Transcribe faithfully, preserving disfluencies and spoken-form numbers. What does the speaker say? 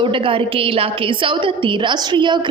ತೋಟಗಾರಿಕೆ ಇಲಾಖೆ ಸವದತ್ತಿ ರಾಷ್ಟ್ರೀಯ.